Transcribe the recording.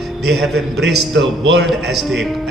They have embraced the world as